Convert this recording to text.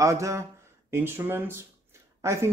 Audda instruments. I think